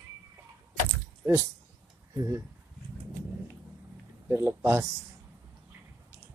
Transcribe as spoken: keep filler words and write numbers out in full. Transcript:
Terus terlepas.